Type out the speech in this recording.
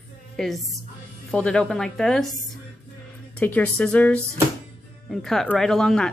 Is fold it open like this, take your scissors and cut right along that